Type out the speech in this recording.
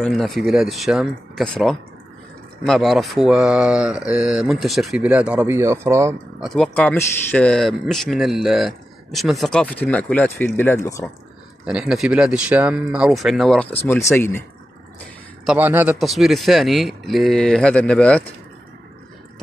عندنا في بلاد الشام كثرة، ما بعرف هو منتشر في بلاد عربية أخرى، أتوقع مش من ثقافة المأكولات في البلاد الأخرى. يعني إحنا في بلاد الشام معروف عندنا ورق اسمه السينة. طبعا هذا التصوير الثاني لهذا النبات.